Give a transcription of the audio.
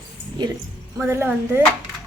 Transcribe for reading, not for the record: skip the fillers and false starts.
இரு, முதல்ல வந்து.